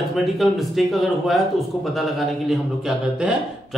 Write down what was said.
Mathematical mistake अगर हुआ है तो उसको पता लगाने के लिए हम लोग क्या करते हैं?